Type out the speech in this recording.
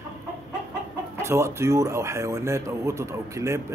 سواء طيور أو حيوانات أو قطط أو كلاب.